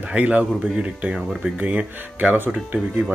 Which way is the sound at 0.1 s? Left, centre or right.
Right.